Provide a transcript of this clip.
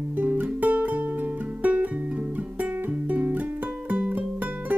(no speech)